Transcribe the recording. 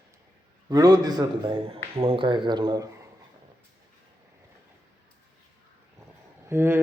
Video दिसत नाही, मग काय करणार? हे.